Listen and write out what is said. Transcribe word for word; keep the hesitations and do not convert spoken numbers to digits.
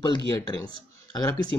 gear trains. अगर आपकी।